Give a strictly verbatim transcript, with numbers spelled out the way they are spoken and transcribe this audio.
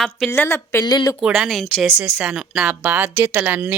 నా పిల్లల పెళ్ళిళ్ళు కూడా నేను చేసేసాను. నా బాధ్యతలన్నీ.